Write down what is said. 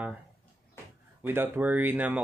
Without worry na.